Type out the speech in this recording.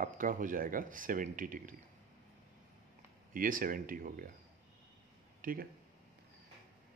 आपका हो जाएगा 70 डिग्री, ये 70 हो गया, ठीक है।